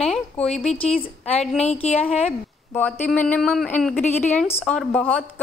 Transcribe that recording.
कोई भी चीज़ ऐड नहीं किया है, बहुत ही मिनिमम इंग्रेडिएंट्स और बहुत।